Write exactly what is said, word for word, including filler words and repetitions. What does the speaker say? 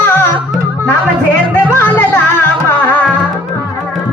நாம சேர்ந்து வாழலாமா?